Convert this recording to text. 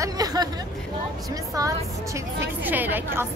Yani. Şimdi saat 8 çeyrek.